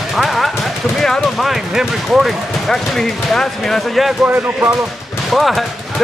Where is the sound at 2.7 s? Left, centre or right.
Centre.